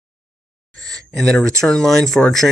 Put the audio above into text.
And then a return line for our